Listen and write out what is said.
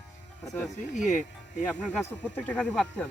আচ্ছা, এই আপনার গাছ তো প্রত্যেকটা গাছে বাঁধতে হবে।